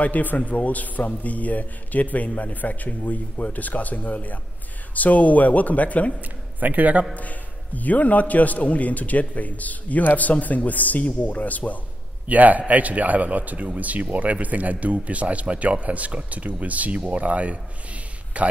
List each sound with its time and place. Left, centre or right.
0.0 s a man's voice: left
6.6 s a man's voice: right
7.2 s a man's voice: left
12.3 s a man's voice: right